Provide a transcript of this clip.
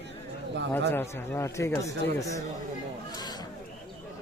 আচ্ছা আচ্ছা, না ঠিক আছে, ঠিক আছে।